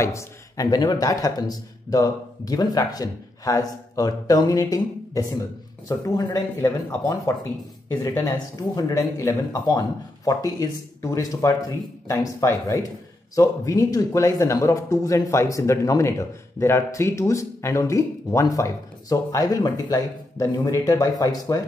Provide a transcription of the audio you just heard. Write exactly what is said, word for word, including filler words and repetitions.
And whenever that happens, the given fraction has a terminating decimal. So two hundred eleven upon forty is written as two hundred eleven upon forty is two raised to power three times five, right? So we need to equalize the number of twos and fives in the denominator. There are three twos and only one five. So I will multiply the numerator by five square.